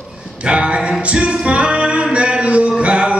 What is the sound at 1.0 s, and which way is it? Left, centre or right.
Music, right.